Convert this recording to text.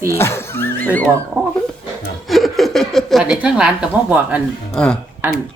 4ไปออกอ๋อ บัดนี้ทั้งหลานก็มาบอกอัน เออ อัน